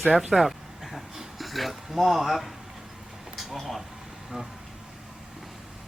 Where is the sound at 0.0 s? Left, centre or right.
Centre.